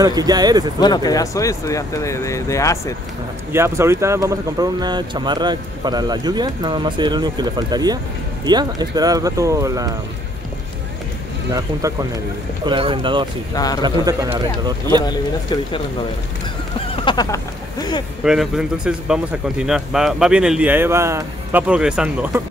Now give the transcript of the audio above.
Bueno, que ya eres estudiante. Bueno, que ya soy estudiante de ACET. Ya, pues ahorita vamos a comprar una chamarra para la lluvia, nada más sería lo único que le faltaría. Y ya, esperar al rato la junta con el arrendador, sí. La junta con el arrendador. Bueno, eliminas que dije arrendador. Bueno, pues entonces vamos a continuar. Va bien el día, va progresando.